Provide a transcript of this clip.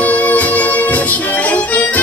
Prosimy.